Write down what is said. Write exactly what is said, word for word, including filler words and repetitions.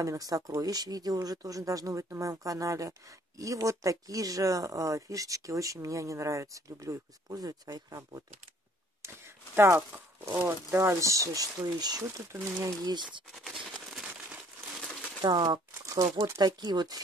Маминых сокровищ. Видео уже тоже должно быть на моем канале. И вот такие же э, фишечки очень мне они нравятся. Люблю их использовать в своих работах. Так, э, дальше, что еще тут у меня есть? Так, вот такие вот.